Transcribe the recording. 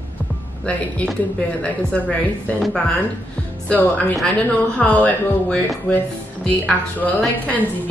Like, you could bear, like, it's a very thin band. So I mean, I don't know how it will work with the actual like Kenzie.